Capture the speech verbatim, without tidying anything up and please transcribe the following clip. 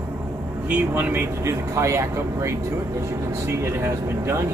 He wanted me to do the kayak upgrade to it. As you can see, it has been done.